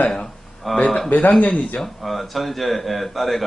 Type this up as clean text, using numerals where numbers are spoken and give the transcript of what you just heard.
몇 학년이죠? 저는 이제 딸애가.